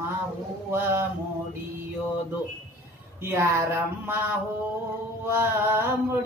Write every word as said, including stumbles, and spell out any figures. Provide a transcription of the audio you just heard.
ಹೂವ ಮುಡಿಯೋದು, ಯಾರಮ್ಮ ಹೂವ ಮುಡಿ.